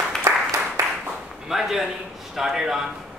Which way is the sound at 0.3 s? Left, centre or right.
Right.